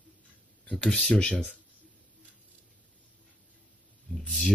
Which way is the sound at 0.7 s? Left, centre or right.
Centre.